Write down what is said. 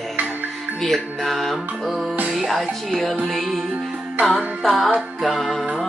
Việt Nam ơi, ai chia ly tan tác cả.